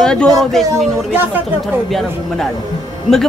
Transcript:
ዶሮ ቤት የሚኖር ቤት መጥተው interview ቢያደርጉ ምን አለ? ምግብ።